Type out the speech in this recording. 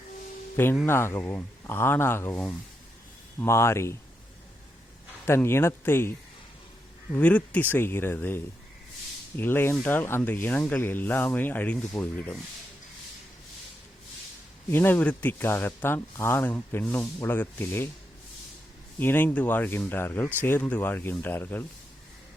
பெண்ணாகவும் ஆணாகவும் மாறி தன் இனத்தை விருத்தி செய்கிறது. இல்லையென்றால் அந்த இனங்கள் எல்லாமே அழிந்து போய்விடும். இனவிருத்திக்காகத்தான் ஆணும் பெண்ணும் உலகத்திலே இணைந்து வாழ்கின்றார்கள், சேர்ந்து வாழ்கின்றார்கள்.